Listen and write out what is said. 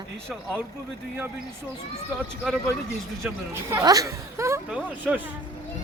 İnşallah Avrupa ve dünya birincisi olsun, üstü açık arabayla gezdireceğim ben onu. Tamam mı? Söz.